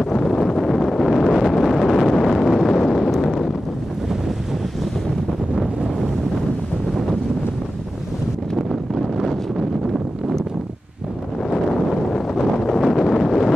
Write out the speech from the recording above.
(no speech)